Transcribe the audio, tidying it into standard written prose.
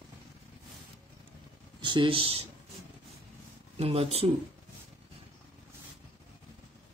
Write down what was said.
This is number 2.